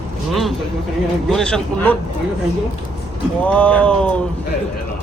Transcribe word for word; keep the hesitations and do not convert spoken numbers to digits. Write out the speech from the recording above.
Hmm. Muna siyang unod. Wow.